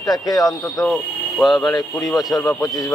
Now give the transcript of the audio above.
তাকে অন্তত মানে 20 বছর বা 25।